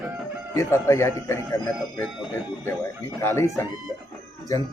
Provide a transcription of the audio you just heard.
तेच आता या ठिकाणी करण्याचा प्रयत्न होतोय. दुर्दैव आहे. मी कालही सांगितलं, जनते.